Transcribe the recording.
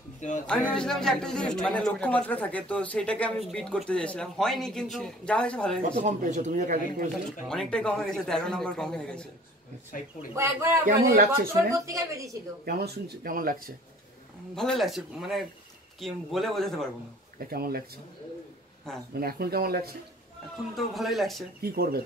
আমি ভেবেছিলাম যে একটা যদি মানে লক্ষ্যমাত্রা থাকে তো সেটাকে আমি বিট করতে চেয়েছিলাম, হয়নি, কিন্তু যা হয়েছে ভালো হয়েছে। কত কম পেয়েছো তুমি যা টার্গেট করেছিলে? অনেকটাই কম হয়ে গেছে, 13 নম্বর কম হয়ে গেছে। কেমন লাগছে শুনে? কেমন শুনছে, কেমন লাগছে? ভালো লাগছে, মানে কি বলে বোঝাতে পারবো না। কেমন লাগছে? হ্যাঁ, মানে এখন কেমন লাগছে? এখন তো ভালোই লাগছে। কি করবে?